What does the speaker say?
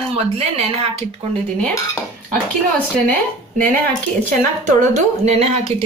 ಮೊದಲೇ ನೆನೆ ಹಾಕಿಟ್ಕೊಂಡಿದ್ದೀನಿ. ಅಕ್ಕಿನೂ ಅಷ್ಟೇನೆ ನೆನೆ ಹಾಕಿ ಚೆನ್ನಾಗಿ ತೊಳೆದು ನೆನೆ ಹಾಕಿಟ್ಟಿದ್ದೀನಿ.